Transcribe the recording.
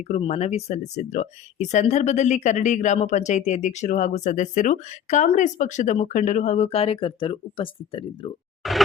ಮನವಿ ಸಲ್ಲಿಸಿದ್ರು. ಈ ಸಂದರ್ಭದಲ್ಲಿ ಕರಡಿ ಗ್ರಾಮ ಪಂಚಾಯಿತಿ ಅಧ್ಯಕ್ಷರು ಹಾಗೂ ಸದಸ್ಯರು, ಕಾಂಗ್ರೆಸ್ ಪಕ್ಷದ ಮುಖಂಡರು ಹಾಗೂ ಕಾರ್ಯಕರ್ತರು ಉಪಸ್ಥಿತರಿದ್ದರು.